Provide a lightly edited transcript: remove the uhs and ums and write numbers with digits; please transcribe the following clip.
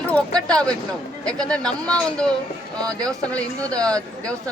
ಒಕ್ಕಟ್ಟಾಗಬೇಕು ನಾವು. ಯಾಕಂದರೆ ನಮ್ಮ ಒಂದು ದೇವಸ್ಥಾನಗಳು, ಹಿಂದೂ ದೇವಸ್ಥಾನ.